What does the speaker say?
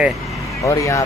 और यहाँ।